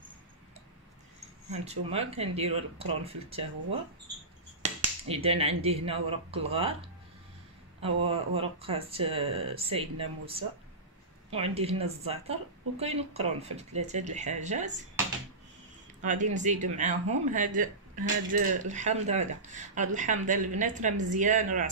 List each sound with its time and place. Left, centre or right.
1.5 s speech: centre
4.6 s speech: centre
16.0 s speech: right